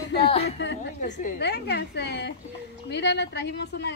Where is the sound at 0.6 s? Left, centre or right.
Left.